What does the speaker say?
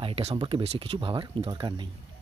আর এটা সম্পর্কে বেশি কিছু ভাবার দরকার নেই।